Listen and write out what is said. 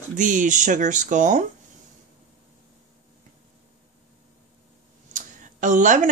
The Sugar Skull. 11